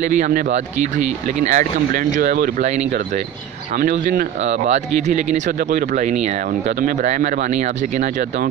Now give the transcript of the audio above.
भी हमने बात की थी, लेकिन ऐड कंप्लेंट जो है वो रिप्लाई नहीं करते। हमने उस दिन बात की थी, लेकिन इस वक्त कोई रिप्लाई नहीं आया उनका। तो मैं बराए मेहरबानी आपसे कहना चाहता हूँ।